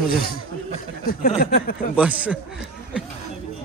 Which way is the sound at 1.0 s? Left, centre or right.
Left.